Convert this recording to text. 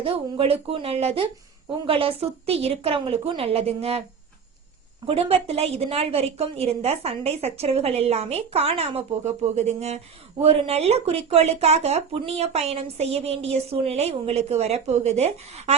உங்களுக்கும் நல்லது, உங்களை சுத்தி இருக்கிறவங்களுக்கும் நல்லதுங்க. குடும்பத்துல இது நாள் வரைக்கும் இருந்த சண்டை சச்சரவுகள் எல்லாமே காணாம போக போகுதுங்க. ஒரு நல்ல குறிக்கோளுக்காக புண்ணிய பயணம் செய்ய வேண்டிய சூழ்நிலை உங்களுக்கு வரப்போகுது.